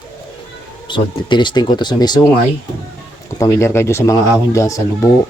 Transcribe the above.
So tinisting ko to sa may sungay. Kung pamilyar kayo sa mga ahon dyan, sa Lubo.